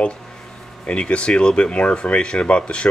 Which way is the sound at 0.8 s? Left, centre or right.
Left.